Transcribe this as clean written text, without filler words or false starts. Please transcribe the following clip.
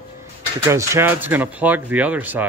because Chad's gonna plug the other side.